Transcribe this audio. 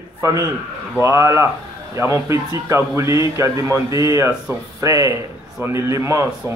Famille, voilà. Il y a mon petit cagoulé qui a demandé à son frère, son élément, son